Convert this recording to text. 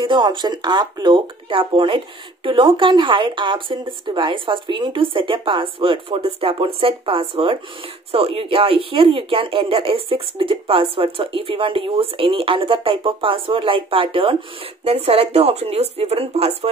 The option AppLock, tap on it. To lock and hide apps in this device, first we need to set a password. For this, tap on set password. So you here you can enter a 6-digit password. So if you want to use any another type of password like pattern, then select the option use different password.